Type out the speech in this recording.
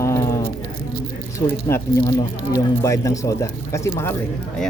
Sulit natin yung ano, yung bayad ng soda kasi mahal eh. Ayan.